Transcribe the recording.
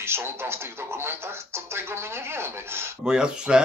Piszą tam w tych dokumentach, to tego my nie wiemy. Bo ja słyszałem,